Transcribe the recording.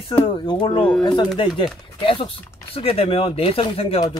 요걸로 했었는데 이제 계속 쓰게 되면 내성이 생겨가지고.